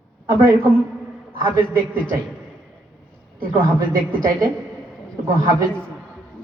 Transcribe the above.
আমরা এরকম হাফেজ দেখতে চাই, এরকম হাফেজ দেখতে চাইলে এরকম হাফেজ।